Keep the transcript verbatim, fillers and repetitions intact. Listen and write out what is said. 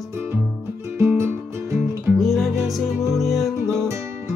Mira que estoy muriendo.